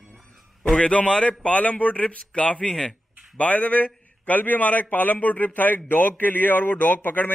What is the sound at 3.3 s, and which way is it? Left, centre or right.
A man's voice, left.